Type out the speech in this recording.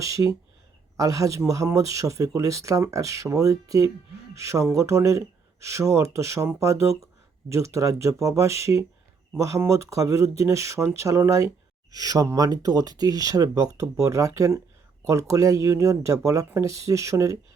আলহাজ মোহাম্মদ শফিকুল ইসলাম এর সভাপতিত্বে সংগঠনের সহ অর্থ সম্পাদক যুক্তরাজ্য প্রবাসী মোহাম্মদ কবির উদ্দিনের সঞ্চালনায় সম্মানিত অতিথি হিসাবে বক্তব্য রাখেন কলকলিয়া ইউনিয়ন ডেভেলপমেন্ট অ্যাসোসিয়েশনের।